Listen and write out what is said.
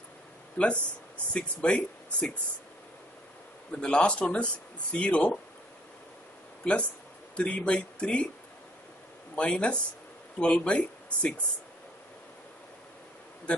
plus 6 by 6. Then the last one is 0 plus 3 by 3 minus 12 by 6. The